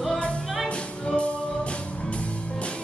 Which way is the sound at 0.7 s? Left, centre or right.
Left.